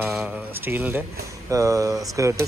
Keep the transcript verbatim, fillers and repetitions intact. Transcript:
സ്റ്റീലിന്റെ സ്കേർട്ട്.